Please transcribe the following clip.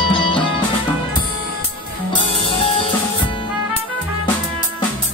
(no speech)